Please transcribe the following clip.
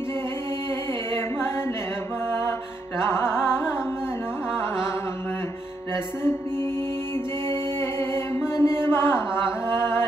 मनवा राम नाम रस पीजे मनवा।